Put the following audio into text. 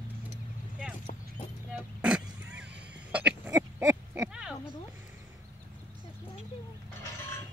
Go. No. No.